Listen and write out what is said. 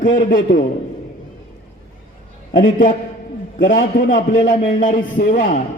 कर देतो आणि त्या करातून आपल्याला मिळणारी सेवा.